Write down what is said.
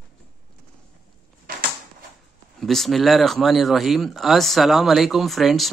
बिस्मिल्लाहिर्रहमानिर्रहीम। अस्सलाम वालेकुम फ्रेंड्स।